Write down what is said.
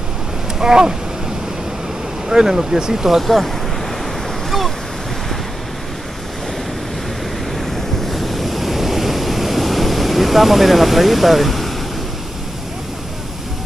¡Ah! Duelen los piecitos acá. Aquí estamos, miren la playita, ¿ve?